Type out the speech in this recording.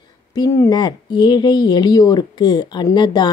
பின்னர் ஏழை எளியோருக்கு அன்னதானம்.